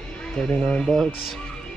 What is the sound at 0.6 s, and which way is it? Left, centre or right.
Speech, centre.